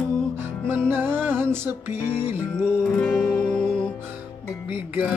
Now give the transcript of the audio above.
Manahan sa piling mo, magbigay.